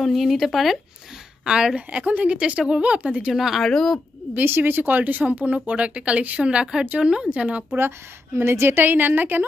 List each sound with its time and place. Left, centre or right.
0.0 s speech: centre
1.4 s speech: centre
1.8 s speech: right
3.3 s speech: centre
3.6 s speech: centre
4.4 s speech: right
8.4 s a woman's voice: right